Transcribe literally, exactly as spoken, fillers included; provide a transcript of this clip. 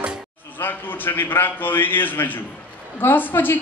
Su zaključeni brakovi između Gospođi.